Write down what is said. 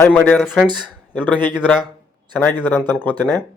Hi my dear friends, ಎಲ್ಲರೂ ಹೇಗಿದ್ದೀರಾ? ಚೆನ್ನಾಗಿದ್ದೀರಾ ಅಂತ ಅನ್ಕೊಳ್ತೇನೆ.